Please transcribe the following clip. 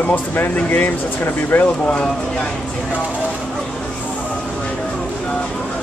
The most demanding games that's going to be available. And